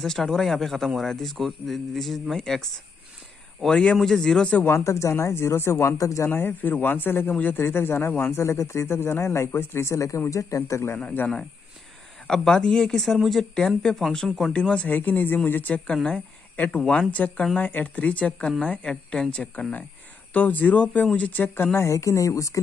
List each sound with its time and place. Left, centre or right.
0.0 s a man's voice: centre
4.6 s speech: left
12.3 s a man's voice: centre
14.9 s speech: left
15.9 s speech: centre
21.7 s speech: left